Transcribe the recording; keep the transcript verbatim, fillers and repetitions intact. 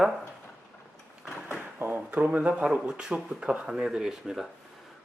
어, 들어오면서 바로 우측부터 안내해 드리겠습니다.